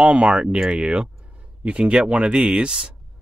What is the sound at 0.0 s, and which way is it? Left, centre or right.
Speech, right.